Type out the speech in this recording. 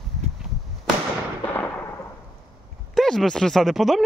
Też bez przesady, podobnie.